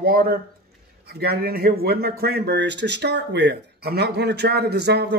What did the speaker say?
Water. I've got it in here with my cranberries to start with. I'm not going to try to dissolve the